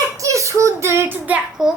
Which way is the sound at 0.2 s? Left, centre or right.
Right.